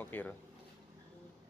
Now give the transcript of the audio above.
Kir.